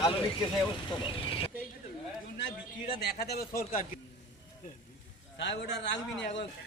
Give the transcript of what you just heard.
আলু নিচ্ছে সেই অবস্থা। না, বিক্রিটা দেখাতে হবে সরকারকে। সাহেব ওটা রাখবি না একবার।